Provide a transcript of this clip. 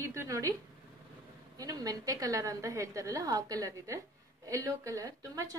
ಇದು ನೋಡಿ, ಏನು ಮೆಂತೆ ಕಲರ್ ಅಂತ ಹೇಳ್ತಾರಲ್ಲ, ಆ ಕಲರ್ ಇದೆ. ಯೆಲ್ಲೋ ಕಲರ್ ತುಂಬ.